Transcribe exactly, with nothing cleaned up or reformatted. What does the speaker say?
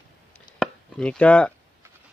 Nika.